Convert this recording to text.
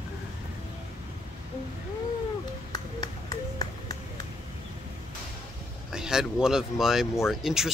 I had one of my more interesting